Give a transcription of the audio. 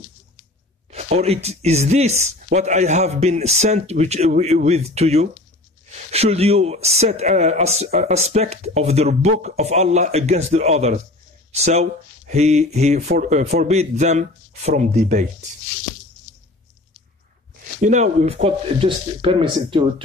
Or is this what I have been sent with to you? Should you set an aspect of the book of Allah against the others? So he forbid them from debate. You know, we've got just permission to.